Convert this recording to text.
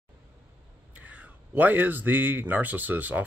Why is the narcissist